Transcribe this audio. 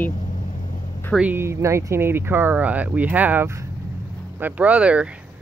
Pre-1980 car we have. My brother